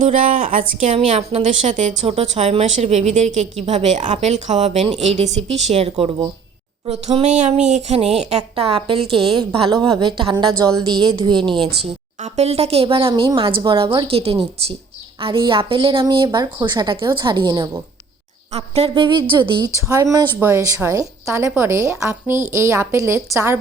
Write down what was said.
বন্ধুরা, আজকে আমি আপনাদের সাথে ছোট 6 মাসের বেবিদেরকে কিভাবে আপেল খাওয়াবেন এই রেসিপি শেয়ার করব। প্রথমেই আমি এখানে একটা আপেলকে ভালোভাবে ঠান্ডা জল দিয়ে ধুয়ে নিয়েছি। আপেলটাকে এবার আমি মাঝ বরাবর কেটে নিচ্ছি, আর এই আপেলের আমি এবার খোসাটাকেও ছাড়িয়ে নেব। আপনার বেবির যদি 6 মাস বয়স হয় তাহলে পরে আপনি এই আপেলের 4